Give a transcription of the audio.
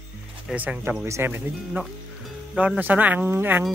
Để sang cho mọi người xem này, nó sao nó ăn.